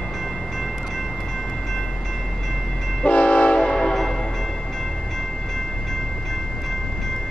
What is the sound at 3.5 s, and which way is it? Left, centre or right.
Train horn, centre.